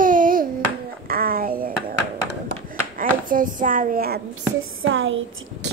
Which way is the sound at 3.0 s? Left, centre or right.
Right.